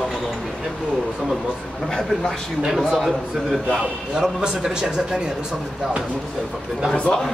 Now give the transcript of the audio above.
رمضان؟ بيحبوا أسامة المصري. أنا بحب المحشي تعمل صدر الدعوة. يا رب بس ما تعملش أجزاء ثانية غير صدر الدعوة. رمضان.